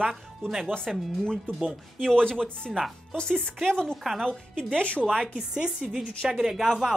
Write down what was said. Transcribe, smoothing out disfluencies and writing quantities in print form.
O negócio é muito bom e hoje eu vou te ensinar. Então se inscreva no canal e deixa o like se esse vídeo te agregar valor.